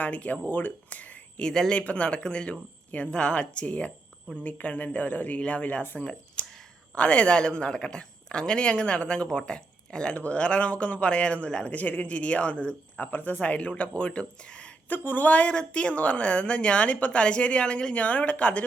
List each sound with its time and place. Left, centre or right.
0.0 s speech: left
1.4 s speech: centre
1.7 s speech: left
6.4 s a sound: left
6.9 s speech: left
14.8 s speech: left